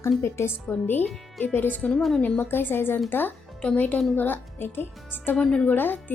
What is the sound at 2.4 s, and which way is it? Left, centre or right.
Speech, left.